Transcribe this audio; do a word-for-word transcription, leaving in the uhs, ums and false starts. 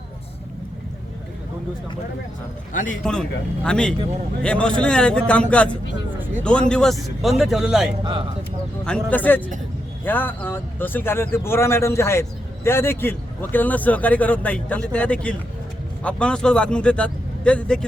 आणि म्हणून आम्ही हे महसुली न्यायालयातील कामकाज दोन दिवस बंद ठेवलेलं आहे. आणि तसेच ह्या अ, तहसील कार्यालयातील बोरा मॅडम जे आहेत, त्या देखील वकिलांना सहकार्य करत नाही. त्यांना त्या देखील अपमानास्पद वागणूक देतात. ते देखील.